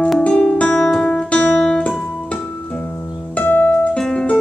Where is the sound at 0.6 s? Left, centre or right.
Left.